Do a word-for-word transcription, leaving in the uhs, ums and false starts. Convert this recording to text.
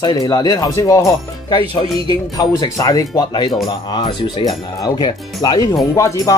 犀利啦！你頭先嗰個雞腿已經偷食晒啲骨喺度啦，啊，笑死人啦！OK，嗱，呢條紅瓜子包。